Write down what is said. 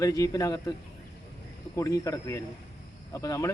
അവർ ജീപ്പിനകത്ത് കുടുങ്ങിക്കിടക്കുകയായിരുന്നു. അപ്പോൾ നമ്മൾ